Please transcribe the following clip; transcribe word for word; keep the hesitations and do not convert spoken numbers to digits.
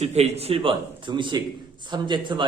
칠 페이지 칠 번 등식 삼 제트.